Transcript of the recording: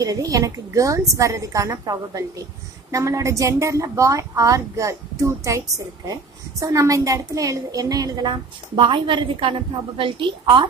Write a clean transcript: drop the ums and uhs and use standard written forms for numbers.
எனக்கு கேர்ள்ஸ் வர்றதுக்கான ப்ராபபிலிட்டி. நம்மளோட ஜெண்டரில் boy or girl two types இருக்கு. ஸோ நம்ம இந்த இடத்துல என்ன எழுதலாம்? பாய் வர்றதுக்கான ப்ராபபிலிட்டி ஆர்.